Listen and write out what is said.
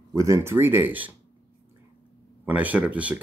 Within 3 days, when I set up this